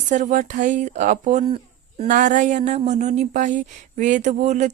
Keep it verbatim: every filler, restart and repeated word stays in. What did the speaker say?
सर्वा ठायी आपण नारायण म्हणून पाही. वेद बोलती.